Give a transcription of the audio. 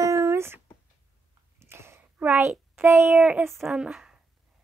Right there is some.